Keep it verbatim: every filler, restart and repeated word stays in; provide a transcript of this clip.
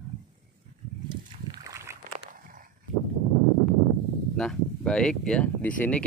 Nah, baik ya, di sini.